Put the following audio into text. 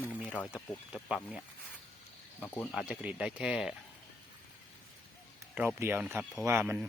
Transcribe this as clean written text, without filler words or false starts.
มันมีรอยตะปุบตะป่ำเนี่ย บางคนอาจจะกรีดได้แค่ รอบเดียวนะครับ เพราะว่ามัน